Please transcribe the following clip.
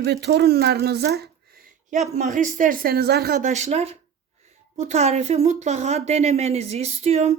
Gibi torunlarınıza yapmak isterseniz arkadaşlar, bu tarifi mutlaka denemenizi istiyorum.